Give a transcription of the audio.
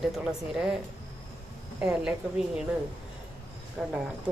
തുളസിയുടെ ഇലയൊക്കെ വീണ് കണ്ട.